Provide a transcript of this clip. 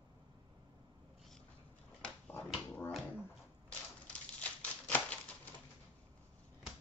Bobby Ryan.